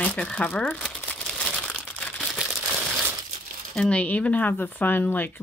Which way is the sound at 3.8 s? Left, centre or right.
Left.